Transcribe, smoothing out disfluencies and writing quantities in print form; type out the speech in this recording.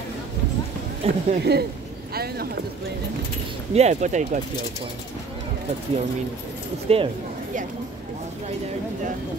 I don't know how to explain it. Yeah, but I got your point. What's your meaning? It's there. Yes, it's right there.